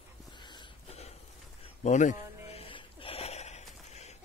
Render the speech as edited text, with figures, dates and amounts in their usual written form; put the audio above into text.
Morning.